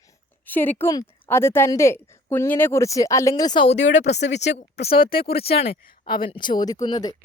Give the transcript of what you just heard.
ശരിക്കും അത് തൻ്റെ കുഞ്ഞിനെ കുറിച്ച് അല്ലെങ്കിൽ സൗദിയുടെ പ്രസവത്തെക്കുറിച്ചാണ് അവൻ ചോദിക്കുന്നത്.